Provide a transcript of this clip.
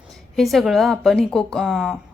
हे सगळं आपण.